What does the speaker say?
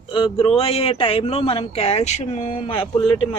Grow అయ్యే టైంలో మనం కాల్షియము, పుల్లటి.